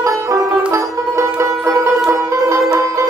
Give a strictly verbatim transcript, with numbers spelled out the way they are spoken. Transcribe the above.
(no speech)